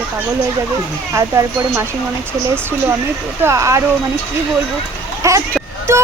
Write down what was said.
পাগল হয়ে যাবে। আর তারপরে মাসিমণির ছেলে এসেছিলো অমিত, ও তো আরও মানে কী বলবো, এত।